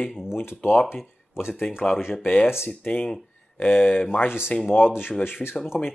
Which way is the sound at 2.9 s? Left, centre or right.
Left.